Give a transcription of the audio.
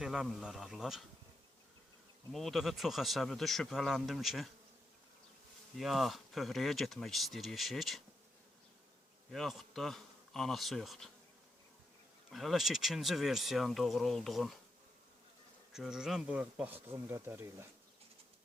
Eləmirlər arılar. Amma bu dəfə çox əsəbidir. Şübhələndim ki, ya pöhrəyə getmək istəyir yeşik, yaxud da anası yoxdur. Hələ ki ikinci versiyanın doğru olduğunu görürəm bu baxdığım qədərilə.